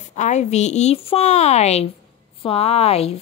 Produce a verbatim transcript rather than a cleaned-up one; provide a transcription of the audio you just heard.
I V E five. Five.